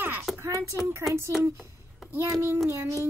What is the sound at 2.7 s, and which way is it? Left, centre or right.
Child singing, right.